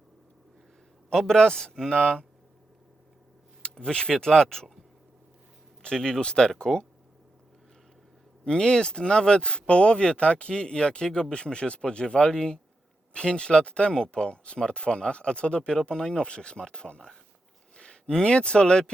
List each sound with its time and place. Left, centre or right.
1.1 s speech: centre
3.6 s speech: centre
5.8 s speech: centre
8.4 s speech: centre